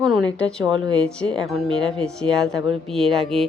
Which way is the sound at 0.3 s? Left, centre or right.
Centre.